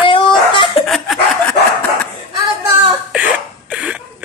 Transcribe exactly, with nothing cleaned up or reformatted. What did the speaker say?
May utang. Ano to?